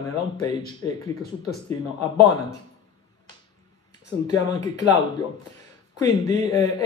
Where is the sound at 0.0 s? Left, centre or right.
Centre.